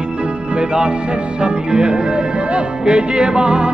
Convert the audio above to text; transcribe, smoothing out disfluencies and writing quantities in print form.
Me das esa miel que lleva.